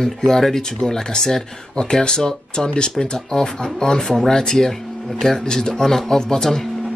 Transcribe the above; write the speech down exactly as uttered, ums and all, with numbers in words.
You are ready to go, like I said. Okay, so turn this printer off and on from right here. Okay, this is the on and off button.